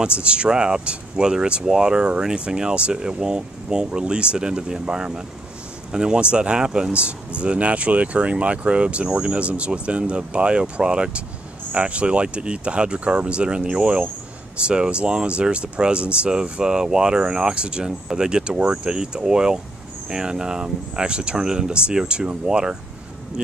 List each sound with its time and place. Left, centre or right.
0.0 s speech: centre